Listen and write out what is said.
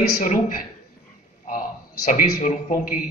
स्वरूप हैं, सभी स्वरूपों की।